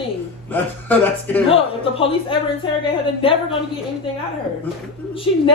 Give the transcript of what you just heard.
That's scary. Look, if the police ever interrogate her, they're never gonna get anything out of her. She never.